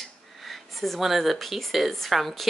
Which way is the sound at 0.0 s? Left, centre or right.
Centre.